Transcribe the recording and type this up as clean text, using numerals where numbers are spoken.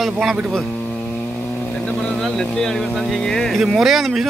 போனால் போயிட்டு போகுது. தென்னை மரம் நெட்லேயும் அடி வரத்தான் செய்யுங்க. இது முறையாக அந்த மிஷின்.